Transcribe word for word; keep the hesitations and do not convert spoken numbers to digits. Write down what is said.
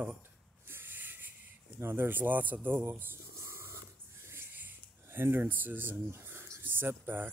You know, there's lots of those hindrances and setbacks.